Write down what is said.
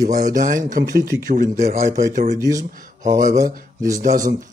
Iodine, completely curing their hypothyroidism. However, this doesn't